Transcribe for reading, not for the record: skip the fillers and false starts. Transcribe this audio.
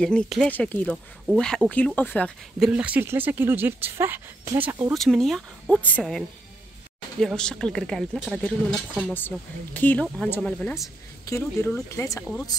يعني 3 كيلو وكيلو offert. ديروا لها أختي 3 كيلو ديال التفاح 3 اورو 98. لعشاق الكركاع البنات راه ديروا له la promotion كيلو، ها أنتم البنات كيلو ديروا له 3 اورو.